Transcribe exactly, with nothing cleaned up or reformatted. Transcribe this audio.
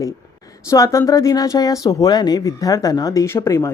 स्वातंत्र्य दिनाच्या या सोहळ्याने विद्यार्थ्यांना देशप्रेमा.